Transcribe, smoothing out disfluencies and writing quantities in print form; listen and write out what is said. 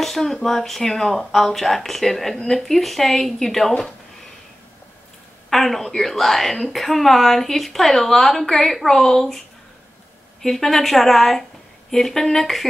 Doesn't love Samuel L. Jackson, and if you say you don't, I don't know what you're lying. Come on, he's played a lot of great roles. He's been a Jedi. He's been Nick Fury.